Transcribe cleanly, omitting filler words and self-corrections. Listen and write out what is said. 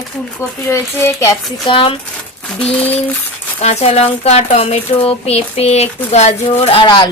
ফুলকপি রয়েছে, capsicum, beans, কাঁচা লঙ্কা, টমেটো, পেঁপে, একটু গাজর আর আলু।